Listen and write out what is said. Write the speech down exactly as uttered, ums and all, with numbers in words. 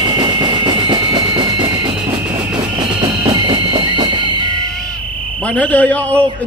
Man hätte ja auch in